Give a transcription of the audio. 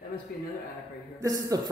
That must be another attic right here. This is the